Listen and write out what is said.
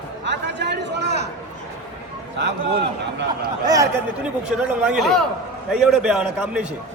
आता चाळीस सोळा. सांग, बोल. काही हरकत नाही. तुम्ही खूप लोक मागितले, काही एवढं बेवाना काम नाही शे.